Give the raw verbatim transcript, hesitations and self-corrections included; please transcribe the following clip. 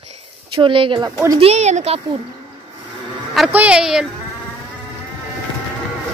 চলে গেলাম। ওর দিয়ে এন কাপড় আর কই এন।